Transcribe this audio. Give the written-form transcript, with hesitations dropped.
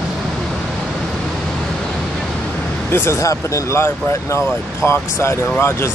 This is happening live right now at Parkside and Rogers.